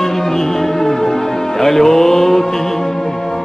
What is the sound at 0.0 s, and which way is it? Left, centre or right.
Music, centre.